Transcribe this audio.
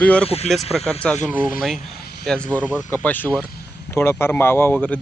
तुरीवर कुठल्याच प्रकारचा अजून रोग नाही. त्याचबरोबर कपाशीवर थोडाफार मावा वगैरे.